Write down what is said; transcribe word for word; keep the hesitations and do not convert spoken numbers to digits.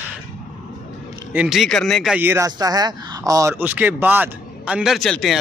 Entry करने का ये रास्ता है और उसके बाद अंदर चलते हैं।